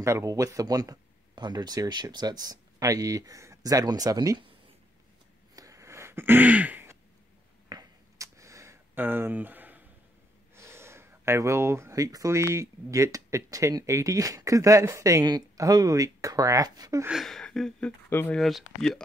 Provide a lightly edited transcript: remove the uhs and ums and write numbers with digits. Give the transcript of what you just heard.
Compatible with the 100 series chipsets, i.e. Z170. I will hopefully get a 1080, because that thing, holy crap. Oh my god. Yeah,